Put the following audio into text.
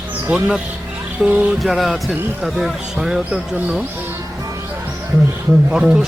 বন্যার্ত যারা আছেন তাদের সহায়তার জন্য অর্থ।